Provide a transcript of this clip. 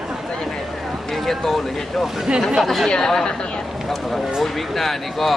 จะยังไง เฮียโตหรือเฮียโจ้ ทั้งสองเฮีย ครับโอ้ย week หน้านี่ก็